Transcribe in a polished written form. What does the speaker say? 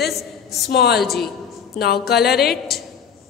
Is small g. Now color it.